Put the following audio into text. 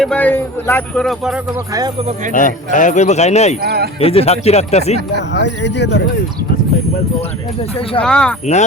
ভাই লাইভ করো, পরে কব খাইয়া কব খাই। হ্যাঁ, খায়া কইব খাই নাই, এই যে সাক্ষী রাখতাছি। এইদিকে ধরে। না।